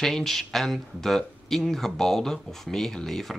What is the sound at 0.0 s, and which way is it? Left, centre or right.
Speech, centre.